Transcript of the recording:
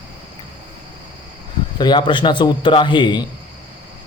तर या प्रश्नाचं उत्तर आहे.